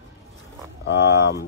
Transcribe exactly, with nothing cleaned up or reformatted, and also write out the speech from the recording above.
Um,